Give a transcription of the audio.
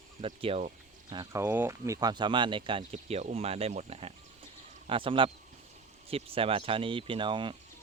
รถเกี่ยวเขามีความสามารถในการเก็บเกี่ยวอุ้มมาได้หมดนะฮะ สำหรับ คลิปใส่บาตรเช้านี้พี่น้อง